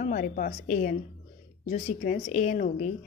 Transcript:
हमारे पास an, जो sequence an होगी।